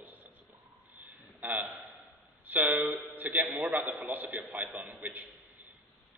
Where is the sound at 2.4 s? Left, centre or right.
Right.